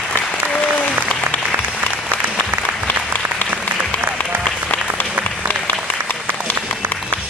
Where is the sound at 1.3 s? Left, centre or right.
Centre.